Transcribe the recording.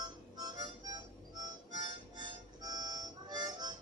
(no speech)